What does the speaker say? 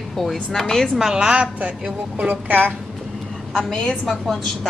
Depois, na mesma lata, eu vou colocar a mesma quantidade.